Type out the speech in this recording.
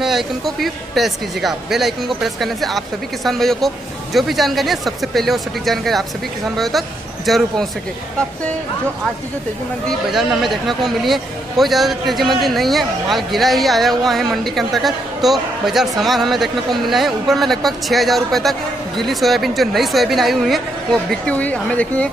Icon को भी press कीजिएगा। बेल आइकन को प्रेस करने से आप सभी किसान भाइयों को जो भी जानकारी है सबसे पहले और सटीक जानकारी आप सभी किसान भाइयों तक जरूर पहुंच सके। तो आपसे जो आज की जो तेज़ी मंदी बाजार में हमें देखने को मिली है, कोई ज़्यादा तेज़ी मंदी नहीं है, माल गीला ही आया हुआ है मंडी के अंतर्गत, तो बाजार सामान हमें देखने को मिला है। ऊपर में लगभग 6000 रुपये तक गीली सोयाबीन जो नई सोयाबीन आई हुई है वो बिकती हुई हमें देखी है।